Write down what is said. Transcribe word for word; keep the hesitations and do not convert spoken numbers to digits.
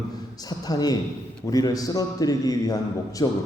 사탄이 우리를 쓰러뜨리기 위한 목적으로.